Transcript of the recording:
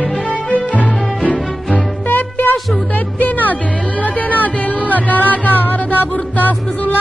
T'è piaciuta e tienatella, tienatella, cara cara, da portaste sulla.